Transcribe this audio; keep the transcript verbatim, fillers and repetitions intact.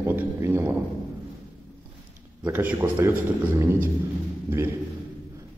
От Винилан. Заказчику остается только заменить дверь.